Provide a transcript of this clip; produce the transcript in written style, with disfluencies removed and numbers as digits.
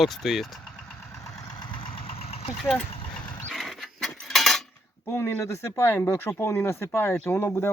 Стоїть. Все. Повний не досипаємо, бо якщо повний насипає, то воно буде.